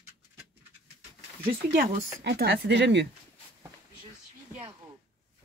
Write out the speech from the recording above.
Je suis Garros. Attends. Ah, c'est déjà mieux. Je suis Garo.